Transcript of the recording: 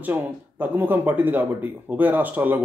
కొంచెం తగ్గుముఖం పట్టింది కాబట్టి ఉభయ రాష్ట్రాల్లో.